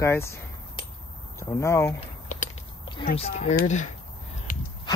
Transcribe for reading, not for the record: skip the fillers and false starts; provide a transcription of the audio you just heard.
Guys, don't know. I'm scared.